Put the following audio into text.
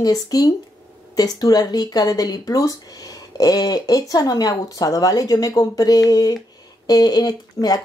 Skin, textura rica de Deliplus. Esta no me ha gustado, ¿vale? Yo me compré, me la